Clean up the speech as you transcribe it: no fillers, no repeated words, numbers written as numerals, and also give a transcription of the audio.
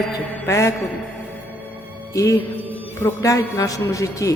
Пеклом і прокляють в нашому житті.